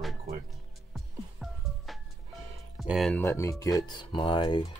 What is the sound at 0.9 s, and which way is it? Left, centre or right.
Music, centre.